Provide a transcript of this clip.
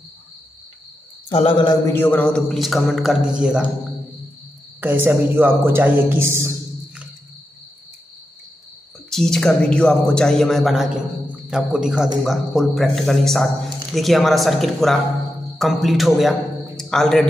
अलग अलग वीडियो बनाऊँ तो प्लीज़ कमेंट कर दीजिएगा, कैसा वीडियो आपको चाहिए, किस चीज़ का वीडियो आपको चाहिए, मैं बना के आपको दिखा दूंगा फुल प्रैक्टिकल के साथ। देखिए हमारा सर्किट पूरा कंप्लीट हो गया ऑलरेडी।